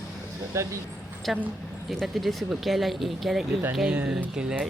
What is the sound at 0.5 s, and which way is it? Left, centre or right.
Speech, right.